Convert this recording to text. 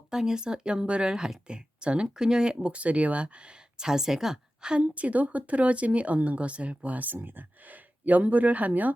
법당에서 염불을 할 때 저는 그녀의 목소리와 자세가 한치도 흐트러짐이 없는 것을 보았습니다. 염불을 하며.